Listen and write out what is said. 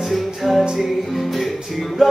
ถึงท่าทีอย่างที่เรา